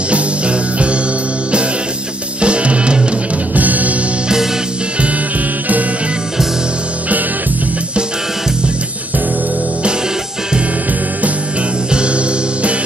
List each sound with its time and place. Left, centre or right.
0.1 s music: right
2.4 s music: right
3.5 s music: right